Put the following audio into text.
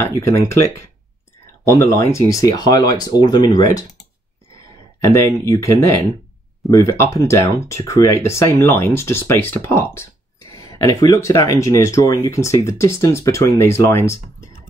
You can then click on the lines and you see it highlights all of them in red. And then you can then move it up and down to create the same lines, just spaced apart. And if we looked at our engineer's drawing, you can see the distance between these lines.